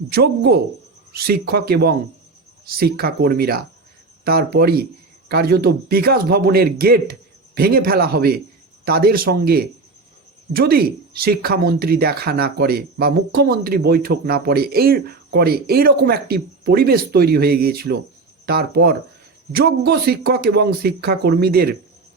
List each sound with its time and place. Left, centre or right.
0.1 s speech: right